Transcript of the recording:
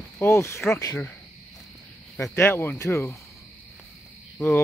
Old structure. Got that one too. A little